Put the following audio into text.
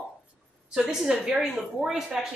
So this is a very laborious but actually